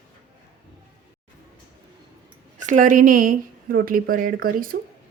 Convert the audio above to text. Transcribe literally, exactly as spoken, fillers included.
સ્લરીને રોટલી પર એડ કરીશું.